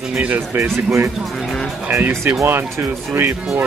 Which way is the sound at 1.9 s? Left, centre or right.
Right.